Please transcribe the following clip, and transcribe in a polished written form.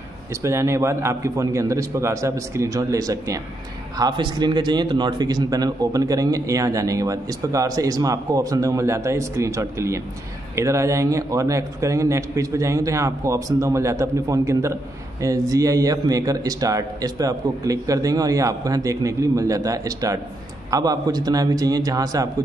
इस पर जाने के बाद आपके फ़ोन के अंदर इस प्रकार से आप स्क्रीनशॉट ले सकते हैं। हाफ स्क्रीन का चाहिए तो notification panel open करेंगे। यहाँ जाने के बाद इस प्रकार से इसमें आपको ऑप्शन मिल जाता है स्क्रीनशॉट के लिए। इधर आ जाएंगे और नेक्स्ट करेंगे, नेक्स्ट पेज पर जाएंगे तो यहाँ आपको ऑप्शन दो मिल जाता है अपने फ़ोन के अंदर GIF maker start. इस पर आपको क्लिक कर देंगे और ये आपको यहाँ देखने के लिए मिल जाता है स्टार्ट। अब आपको जितना भी चाहिए, जहाँ से आपको।